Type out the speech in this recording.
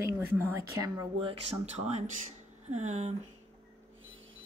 Thing with my camera work sometimes.